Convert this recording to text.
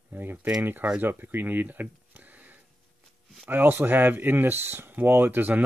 You can fan your cards out, pick what you need. I also have in this wallet, there's